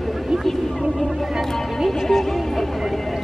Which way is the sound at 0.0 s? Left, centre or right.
Centre.